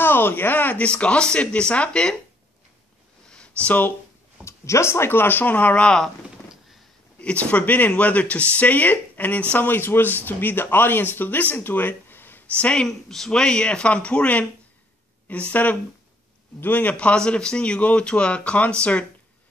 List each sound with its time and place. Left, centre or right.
0.0 s a man's voice: left; by 2.1 s centre
3.3 s a sound: centre
4.5 s speech: left; by 6.1 s centre
7.2 s speech: centre
12.5 s a man's voice: centre
12.8 s a man's voice: centre